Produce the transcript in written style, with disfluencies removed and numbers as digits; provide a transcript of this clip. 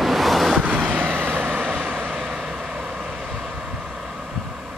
(no speech)